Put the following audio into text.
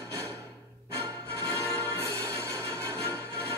(no speech)